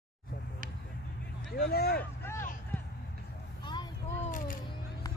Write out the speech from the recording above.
Tírale.